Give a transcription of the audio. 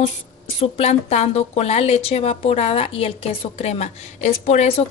Suplantando con la leche evaporada y el queso crema. Es por eso.